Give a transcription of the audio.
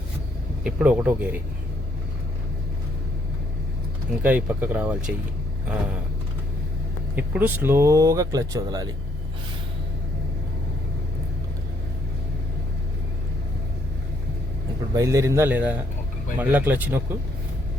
ఇప్పుడు ఒకటో గేరి, ఇంకా ఈ పక్కకు రావాలి చెయ్యి. ఇప్పుడు స్లోగా క్లచ్ వదలాలి. ఇప్పుడు బయలుదేరిందా లేదా? మళ్ళా క్లచ్ నొక్కు.